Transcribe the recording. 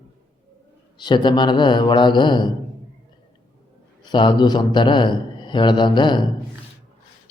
ಶತಮಾನದ ಒಳಗ ಸಾಧು ಸಂತರ ಹೇಳ್ದಂಗ.